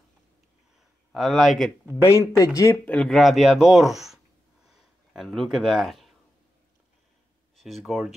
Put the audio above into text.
I like it. 20 Jeep, el Gladiador. And look at that. She's gorgeous.